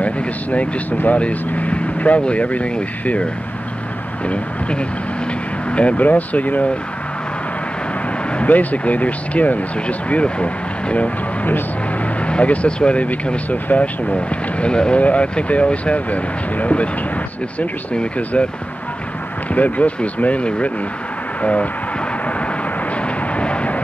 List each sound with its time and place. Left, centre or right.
0.0 s vehicle: left
1.0 s speech: left
4.3 s speech: left
8.5 s speech: left
12.3 s speech: left
14.0 s speech: left
19.5 s speech: left
23.3 s vehicle: left